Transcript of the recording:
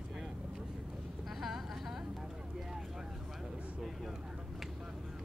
Yeah. That is so cool.